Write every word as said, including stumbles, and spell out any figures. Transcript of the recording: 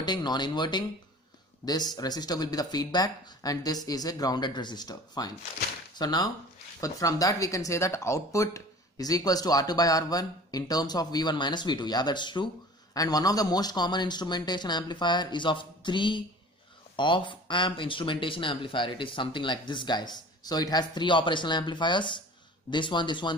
Non-inverting. This resistor will be the feedback and this is a grounded resistor. Fine. So now but from that we can say that output is equals to R two by R one in terms of V one minus V two. Yeah, that's true. And one of the most common instrumentation amplifier is of three off amp instrumentation amplifier. It is something like this, guys. So it has three operational amplifiers, this one, this one,